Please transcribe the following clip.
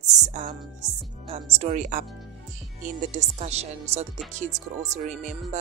story up in the discussion so that the kids could also remember.